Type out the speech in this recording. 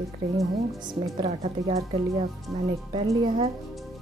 रही हूँ। इसमें पराठा तैयार कर लिया मैंने, एक पैन लिया है।